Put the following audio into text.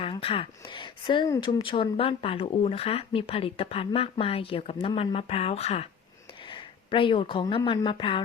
างค่ะ ซึ่งชุมชนบ้านป่าละอูนะคะ มีผลิตภัณฑ์มากมายเกี่ยวกับน้ำมันมะพร้าวค่ะ ประโยชน์ของน้ำมันมะพร้าว